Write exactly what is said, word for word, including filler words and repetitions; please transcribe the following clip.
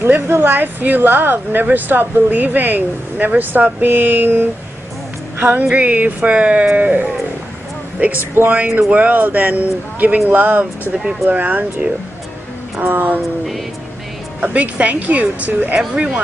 Live the life you love. Never stop believing. Never stop being hungry for exploring the world and giving love to the people around you. Um, a big thank you to everyone.